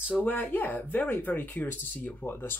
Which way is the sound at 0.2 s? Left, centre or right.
Left.